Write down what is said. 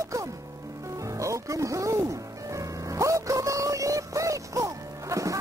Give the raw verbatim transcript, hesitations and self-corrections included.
Oakham! Oakham who? Oakham, all ye faithful!